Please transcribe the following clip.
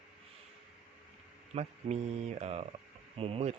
มักมี มุมมืด